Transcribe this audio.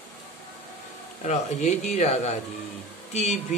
အဲ့တော့အရေးကြီးတာကဒီ TB။